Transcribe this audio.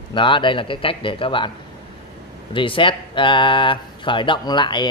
Đó, đây là cái cách để các bạn reset, khởi động lại.